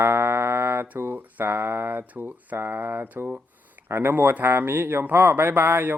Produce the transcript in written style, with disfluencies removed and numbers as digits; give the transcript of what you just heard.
ธุ สาธุ สาธุ อนุโมทามิโยมพ่อ บ๊ายบายโยม